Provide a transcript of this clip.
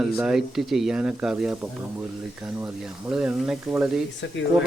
നല്ലതായിട്ട് ചെയ്യാനൊക്കെ അറിയാം, പപ്പടം പൊരിക്കാനും അറിയാം. നമ്മൾ എണ്ണയ്ക്ക് വളരെ.